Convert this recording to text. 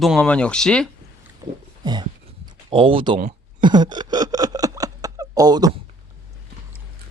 우동하면 역시 예, 어우동. 어우동.